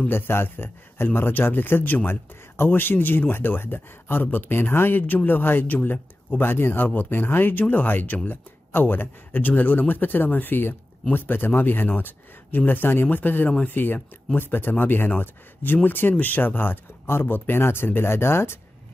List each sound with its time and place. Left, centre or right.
0.1 s speech: left